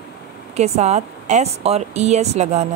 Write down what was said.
के साथ एस और ES लगाना।